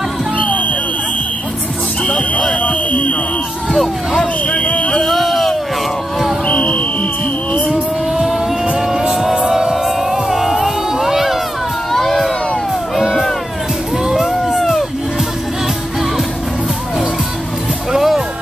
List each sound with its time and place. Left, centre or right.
0.4 s music: left
2.0 s music: left
2.5 s buzzer: left
3.7 s a sound: centre
4.5 s a sound: left
5.0 s a sound: centre
6.4 s music: left
8.7 s music: centre
10.3 s crowd: centre
11.9 s a sound: centre
14.1 s crowd: centre
17.9 s music: centre